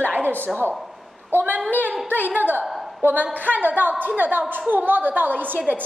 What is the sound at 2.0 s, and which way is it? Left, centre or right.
Speech, right.